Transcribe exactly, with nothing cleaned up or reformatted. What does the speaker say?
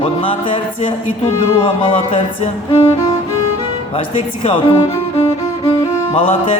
Одна терція і тут друга мала терція. Бачите, як цікаво, тут мала терція.